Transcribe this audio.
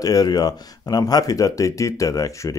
area, and I'm happy that they did that actually.